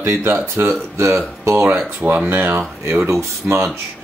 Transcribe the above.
I did that to the borax one now, it would all smudge.